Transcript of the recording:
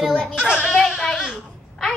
Gonna let me take a break, are you? Are